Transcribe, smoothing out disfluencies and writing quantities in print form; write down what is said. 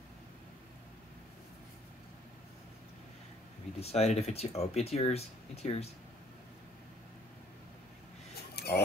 Have you decided if it's your... Oh, it's yours. It's yours. Oh.